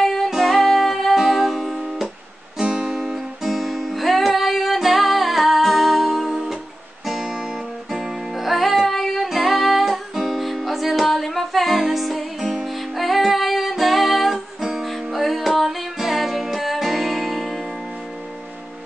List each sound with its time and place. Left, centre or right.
0.0 s music: centre
2.6 s guitar: right
2.9 s music: centre